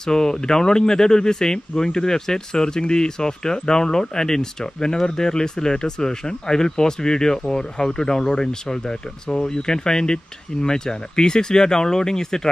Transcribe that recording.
So the downloading method will be same, going to the website, searching the software, download and install. Whenever they release the latest version, I will post video for how to download and install that one. So you can find it in my channel. P6 we are downloading is the